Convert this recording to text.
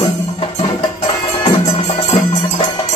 (no speech)